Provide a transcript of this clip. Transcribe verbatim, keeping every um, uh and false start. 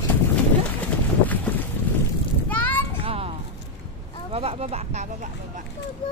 Done. Ah. Baba, baba ka, baba, baba.